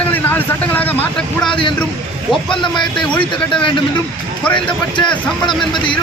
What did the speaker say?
4 சட்டங்களாக மாற்றக்கூடாது என்றும், ஒப்பந்த மையத்தை ஒழித்து கட்ட வேண்டும் என்றும், குறைந்தபட்ச சம்பளம் என்பது